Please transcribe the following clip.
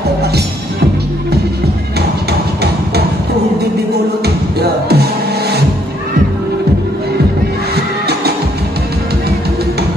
Tuhog dibdib ulo. Yeah.